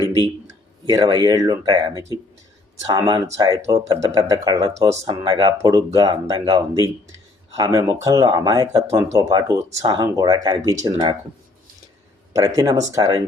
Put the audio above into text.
20 ఏళ్లుంటాయి ఆమెకి. సామాను ఛాయతో, పెద్ద పెద్ద కళ్ళతో, సన్నగా పొడుగ్గా అందంగా ఉంది. ఆమె ముఖంలో అమాయకత్వంతో పాటు ఉత్సాహం కూడా కనిపించింది నాకు. ప్రతి నమస్కారం.